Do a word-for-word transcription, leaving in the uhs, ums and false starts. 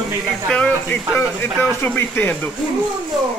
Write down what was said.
Então, eu, então, então eu subentendo.